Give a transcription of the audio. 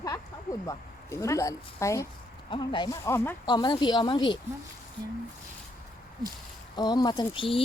คะทางพุ่นบ่ ไป เอาทางไหนมาอ้อมมา ออกมาทางพี่ออกมาทางพี่ มา ออกมาทางพี่